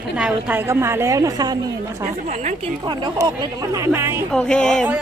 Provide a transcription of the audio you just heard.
ทนายอุทัยก็มาแล้วนะคะนี่นะคะ สมอนนั่งกินก่อนเดี๋ยวหกเลยเดี๋ยวมาทานใหม่ โอเค